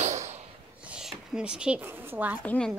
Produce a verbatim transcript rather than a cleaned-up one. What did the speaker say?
And just keep flapping in.